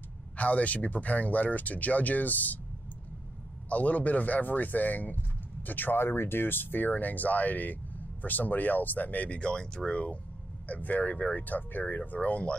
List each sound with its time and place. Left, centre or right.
0.4 s speech: left
3.6 s speech: left
5.9 s speech: left
9.4 s speech: left
10.7 s speech: left
12.0 s speech: left